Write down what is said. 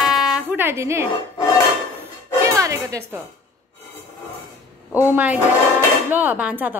फुटाइदिने के गरेको त्यस्तो? ओ my God, ल भान्सा त।